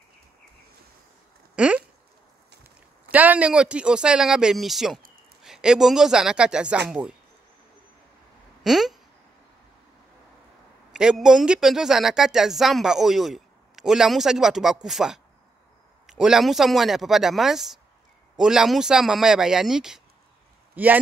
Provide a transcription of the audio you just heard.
Tala ndenge osalelanga baémission, ebongi ozala na kati ya zamba oyo, Ebongi mpenza ozala na kati ya zamba oyo olamusaki bato bakufa, olamusa mwana ya papa Damas, olamusa mama ya bayanik.